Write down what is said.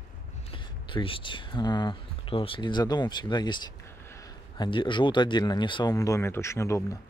То есть, кто следит за домом, всегда есть, живут отдельно, не в самом доме, это очень удобно.